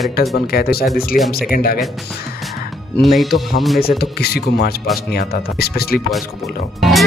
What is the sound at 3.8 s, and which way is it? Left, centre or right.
Speech, left.